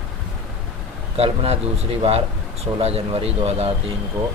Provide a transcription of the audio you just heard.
कल्पना दूसरी बार 16 जनवरी 2003 को।